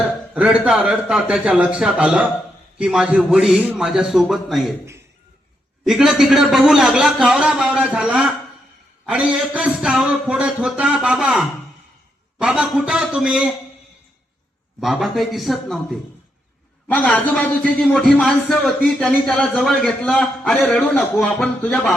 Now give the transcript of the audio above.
रडता रडता त्याच्या लक्षात आलं की माझे वडील माझ्या सोबत नाहीयेत. इकडे तिकडे बघू लागला, कावरा बावरा झाला आणि एकच टाव फोडत होता, बाबा बाबा कुठं हो तुम्ही? बाबा काही दिसत नव्हते. मग आजूबाजूची जी मोठी माणसं होती त्यांनी त्याला जवळ घेतलं, अरे रडू नको, आपण तुझ्या बाबा.